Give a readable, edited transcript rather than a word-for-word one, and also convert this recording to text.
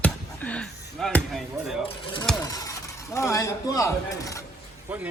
น่าให้บ่เดี๋ยว เออ ให้ตัว คน